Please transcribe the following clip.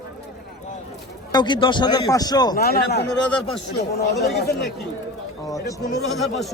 এটাও কি 10,500? 15,500। পাগল হয়ে গেছেন নাকি? এটা 15,500।